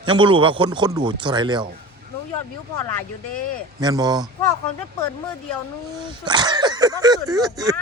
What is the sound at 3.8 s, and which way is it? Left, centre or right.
Speech, centre.